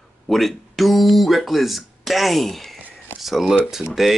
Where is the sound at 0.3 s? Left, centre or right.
Centre.